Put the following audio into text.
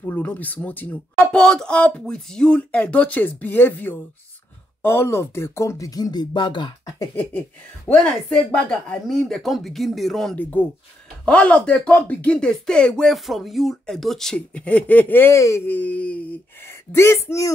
No be small thing o. Coupled up with Yul Edochie's behaviors, all of them come begin the bagger. When I say bagger, I mean they come begin the run, they go. All of them come begin they stay away from Yul Edochie. This news.